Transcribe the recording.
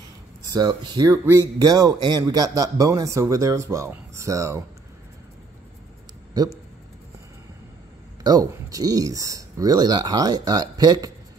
So here we go, and we got that bonus over there as well. So, oop. Oh, geez. Really that high? Pick.